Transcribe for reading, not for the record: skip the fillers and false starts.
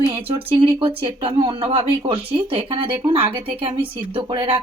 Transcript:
এঁচোড় চিংড়ি করছি, একটু আমি অন্যভাবেই করছি। তো এখানে দেখুন আগে থেকে আমি সিদ্ধ করে।